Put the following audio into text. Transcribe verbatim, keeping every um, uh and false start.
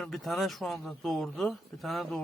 Bir tane şu anda doğurdu. Bir tane doğurdu.